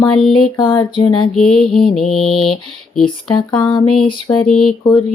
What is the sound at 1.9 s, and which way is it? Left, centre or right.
Music, centre.